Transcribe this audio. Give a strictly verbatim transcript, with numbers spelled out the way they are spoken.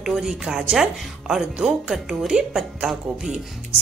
कटोरी गाजर और दो कटोरी पत्ता गोभी।